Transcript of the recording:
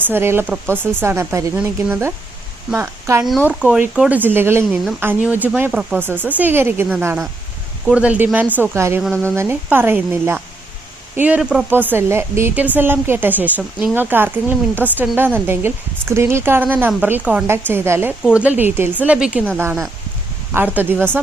വരെയുള്ള പ്രപ്പോസൽസ് ആണ് പരിഗണിക്കുന്നത്. കണ്ണൂർ, കോഴിക്കോട് ജില്ലകളിൽ നിന്നും അനുയോജ്യമായ പ്രപ്പോസൽസ് സ്വീകരിക്കുന്നതാണ്. കൂടുതൽ ഡിമാൻഡ്സോ കാര്യങ്ങളൊന്നും തന്നെ പറയുന്നില്ല. ഈ ഒരു പ്രപ്പോസലിലെ ഡീറ്റെയിൽസ് എല്ലാം കേട്ട ശേഷം നിങ്ങൾക്ക് ആർക്കെങ്കിലും ഇൻട്രസ്റ്റ് ഉണ്ടെന്നുണ്ടെങ്കിൽ സ്ക്രീനിൽ കാണുന്ന നമ്പറിൽ കോൺടാക്ട് ചെയ്താൽ കൂടുതൽ ഡീറ്റെയിൽസ് ലഭിക്കുന്നതാണ്. അടുത്ത ദിവസം.